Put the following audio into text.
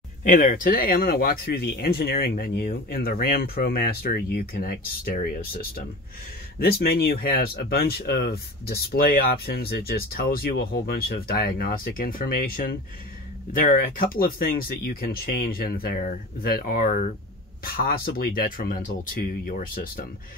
Hey there, today I'm going to walk through the engineering menu in the Ram ProMaster Uconnect stereo system. This menu has a bunch of display options. It just tells you a whole bunch of diagnostic information. There are a couple of things that you can change in there that are possibly detrimental to your system.